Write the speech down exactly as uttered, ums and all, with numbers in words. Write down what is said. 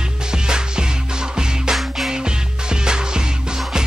(no speech)